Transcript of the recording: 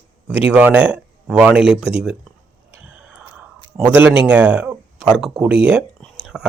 விரிவான வானிலை பதிவு. முதல்ல நீங்கள் பார்க்கக்கூடிய